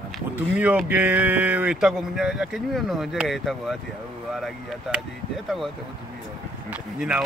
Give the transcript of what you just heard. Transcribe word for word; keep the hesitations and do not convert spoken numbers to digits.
Mũtumia ũngĩ wĩtagwo Nyakĩnyua ĩno njega ĩtagwo atĩa? Ũyũ waragia ta njinja ĩtagwo atĩa mũtumia ũyũ? Nyina.